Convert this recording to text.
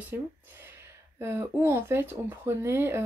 Où en fait on prenait